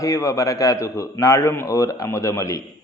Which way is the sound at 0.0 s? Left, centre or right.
Left.